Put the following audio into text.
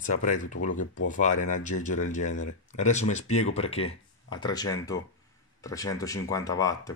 Saprei tutto quello che può fare un aggeggio del genere. Adesso mi spiego perché a 300-350 watt.